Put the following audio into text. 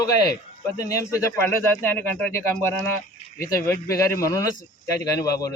आहे, पण ते नियम तिथं पाळलं जात नाही आणि कंत्राटी कामगारांना इथं वेठबिगारी म्हणूनच त्या ठिकाणी वागवलं.